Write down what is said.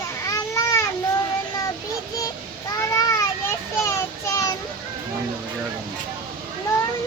আলা নূর নবীজি তারা এসেছেন। নূর।